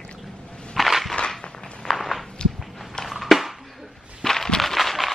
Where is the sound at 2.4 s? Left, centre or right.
Left.